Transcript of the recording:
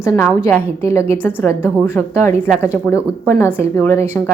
नाव जे आहे ते लगेचच रद्द होऊ शकतं. 2.5 लाखाच्या पुढे उत्पन्न असेल, पिवळं रेशन कार्ड.